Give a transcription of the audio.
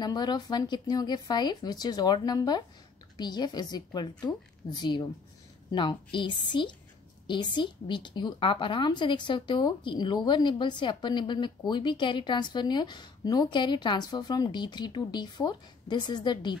Number of 1 कितने हो गए 5, which is odd number, तो PF is equal to 0। Now AC आप आराम से देख सकते हो कि लोअर निबल से अपर निबल में कोई भी कैरी ट्रांसफर नहीं है, no carry transfer from D3 to D4। This is the D।